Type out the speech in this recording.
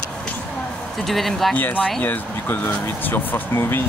To do it in black and white? Yes, because it's your first movie.